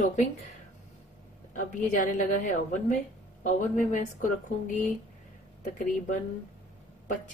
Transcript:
Topping. अब ये जाने लगा है ओवन में। ओवन में मैं इसको रखूंगी तकरीबन 25।